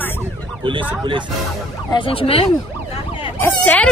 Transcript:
Polícia, polícia. É a gente mesmo? É sério?